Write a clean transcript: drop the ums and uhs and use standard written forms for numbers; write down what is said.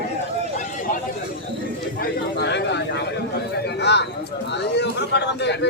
అది.